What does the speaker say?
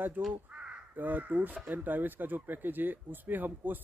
जो tours and travels का जो पैकेज है उसमें हमको।